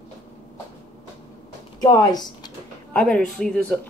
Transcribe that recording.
Guys, I better sleeve this up.